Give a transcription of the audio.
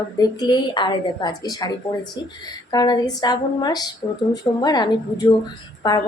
দেখলেই। আর দেখো আজকে শাড়ি পরেছি, কারণ আজকে শ্রাবণ মাস প্রথম সোমবার, আমি পুজো পার্বণ।